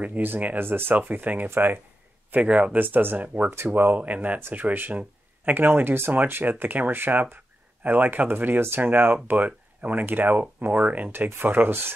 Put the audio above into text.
Using it as a selfie thing if I figure out this doesn't work too well in that situation. I can only do so much at the camera shop. I like how the videos turned out, but I want to get out more and take photos.